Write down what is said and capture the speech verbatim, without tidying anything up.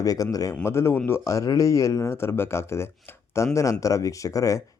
ಬೇಕಂದರೆ ಮೊದಲು ಒಂದು ಅರಳಿ ಎಲೆಯನ್ನು ತರಬೇಕಾಗ್ತದೆ. ತಂದ ನಂತರ ವೀಕ್ಷಕರೇ.